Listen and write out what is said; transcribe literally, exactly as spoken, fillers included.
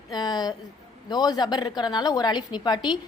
தோ ஜபர் இருக்கிறதுனால ஒரு அலிஃப் நிப்பாட்டி.